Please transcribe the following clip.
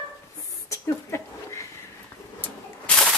Stupid.